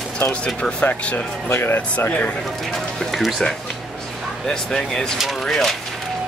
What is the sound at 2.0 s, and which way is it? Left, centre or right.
Speech, left.